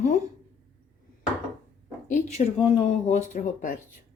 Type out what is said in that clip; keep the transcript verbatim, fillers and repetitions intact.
І червоного гострого перцю.